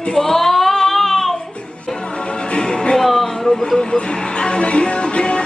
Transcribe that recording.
Wow! Wow, robot-robot.